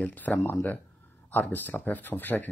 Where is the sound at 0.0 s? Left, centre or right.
Centre.